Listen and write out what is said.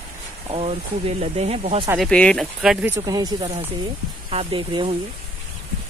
और खूब ये लदे हैं। बहुत सारे पेड़ कट भी चुके हैं इसी तरह से, ये आप देख रहे होंगे।